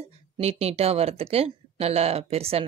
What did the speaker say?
நீட்டாக வரத்துக்கு நல்லா பெருசாக.